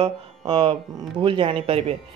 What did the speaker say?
ଭୁଲ ଜାଣିପାରିବେ।